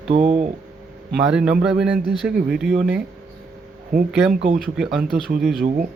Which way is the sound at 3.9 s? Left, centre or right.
Right.